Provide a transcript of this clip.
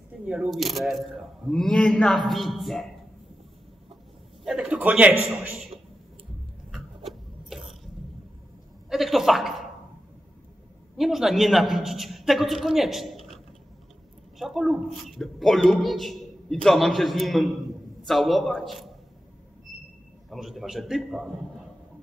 Ty nie lubisz Edka. Nienawidzę. Edek to konieczność. Edek to fakt. Nie można nienawidzić tego, co konieczne. Trzeba polubić. Polubić? I co, mam się z nim całować? A może ty masz Edypa?